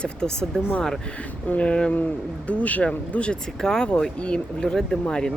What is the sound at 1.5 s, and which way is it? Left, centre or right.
Speech, left.